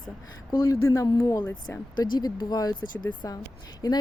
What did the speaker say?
Коли людина молиться, тоді відбуваються чудеса. І